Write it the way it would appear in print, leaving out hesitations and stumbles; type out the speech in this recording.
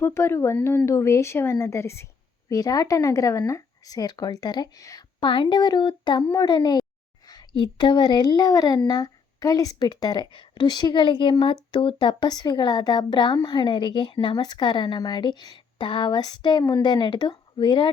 ಒಬ್ಬೊಬ್ಬರು ಒಂದೊಂದು ವೇಷವನ್ನು ಧರಿಸಿ ವಿರಾಟ ನಗರವನ್ನು ಸೇರಿಕೊಳ್ತಾರೆ. ಪಾಂಡವರು ತಮ್ಮೊಡನೆ ಇದ್ದವರೆಲ್ಲವರನ್ನು ಕಳಿಸ್ಬಿಡ್ತಾರೆ. ಋಷಿಗಳಿಗೆ ಮತ್ತು ತಪಸ್ವಿಗಳಾದ ಬ್ರಾಹ್ಮಣರಿಗೆ ನಮಸ್ಕಾರನ ಮಾಡಿ ತಾವಷ್ಟೇ ಮುಂದೆ ನಡೆದು ವಿರಾಟ.